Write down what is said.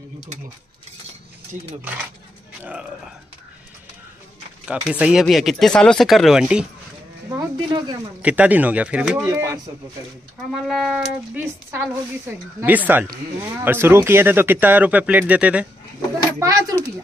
ठीक है। काफ़ी सही है भैया। कितने सालों से कर रहे हो आंटी? बहुत दिन हो गया हमारा। कितना दिन हो गया फिर भी? हमारा 20 साल हो गई सही। 20 साल। और शुरू किए थे तो कितना रुपए प्लेट देते थे? 5 रुपया।